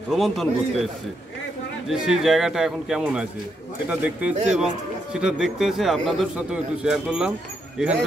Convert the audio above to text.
রোমন্থন করতে এসেছি যে সেই জায়গাটা এখন কেমন আছে সেটা দেখতে এসেছি এবং সেটা দেখতে এসে আপনাদের সাথেও একটু শেয়ার করলাম। এখানকার।